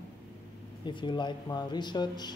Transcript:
If you like my research,